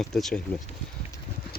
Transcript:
Həftə çəkməz.